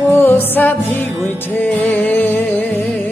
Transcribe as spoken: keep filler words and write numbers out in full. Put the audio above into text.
साथी गोइठे।